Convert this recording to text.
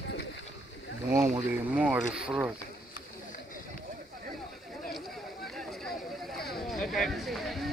Mamă, de e mare, frate.